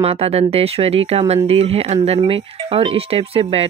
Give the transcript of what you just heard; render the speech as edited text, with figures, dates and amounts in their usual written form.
माता दंतेश्वरी का मंदिर है अंदर में और इस टाइप से बैठ।